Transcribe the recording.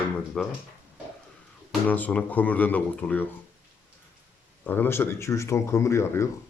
Gelmedi daha. Bundan sonra kömürden de kurtuluyor. Arkadaşlar 2-3 ton kömür yakıyor.